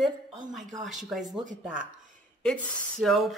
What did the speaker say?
Oh my gosh, you guys, look at that. It's so